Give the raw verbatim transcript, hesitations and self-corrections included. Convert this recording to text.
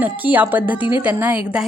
नक्की या पद्धतीने त्यांना एकदा.